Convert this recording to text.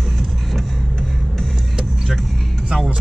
Чакай, само.